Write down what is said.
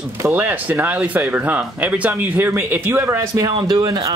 Blessed and highly favored, huh? Every time you hear me, if you ever ask me how I'm doing,